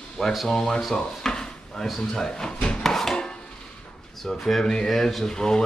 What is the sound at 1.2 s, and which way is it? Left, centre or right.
Dishes, centre.